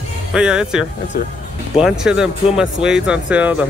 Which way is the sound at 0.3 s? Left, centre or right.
Centre.